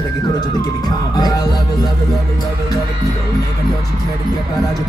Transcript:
끌어줘 느낌이 come back. I love it, love it, love it, love it, love it. 내가 던진 캐릭 빨아줘.